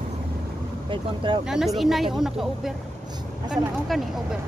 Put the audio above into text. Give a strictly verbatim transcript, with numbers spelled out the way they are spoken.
Kay kontra Nanas inay o naka-over. Kani o kani over.